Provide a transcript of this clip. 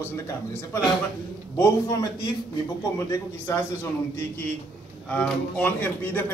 Ta kambia. E palabra bovenformatief, mi por komprondé ku kisas ta un tiki oneerbiedig.